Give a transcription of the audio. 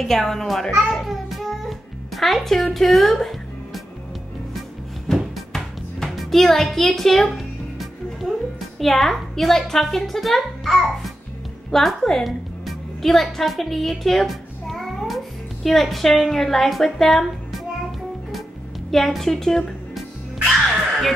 A gallon of water today. Hi, TuTube. Do you like YouTube? Mm-hmm. Yeah? You like talking to them? Lachlan, do you like talking to YouTube? Yes. Do you like sharing your life with them? Yeah, TuTube? You're